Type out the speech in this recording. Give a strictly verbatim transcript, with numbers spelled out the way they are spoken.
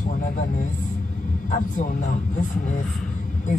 To another nurse. Up till now, this nurse is.